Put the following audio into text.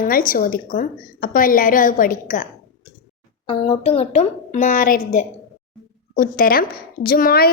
ചോദിക്കും. അപ്പോൾ എല്ലാവരും അത് പഠിക്കുക, അങ്ങോട്ടും ഇങ്ങോട്ടും മാറരുത്. ഉത്തരം: ജുമുഅ.